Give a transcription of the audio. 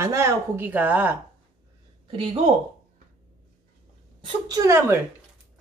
많아요, 고기가. 그리고 숙주나물.